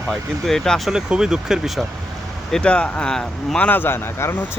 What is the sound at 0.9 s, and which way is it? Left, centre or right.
Speech, centre.